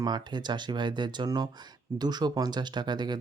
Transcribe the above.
মাঠে চাষি ভাইদের জন্য 250 টাকা থেকে।